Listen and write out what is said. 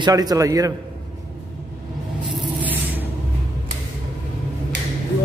साड़ी चलाइए।